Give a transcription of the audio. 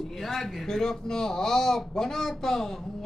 फिर अपना आप बनाता हूँ।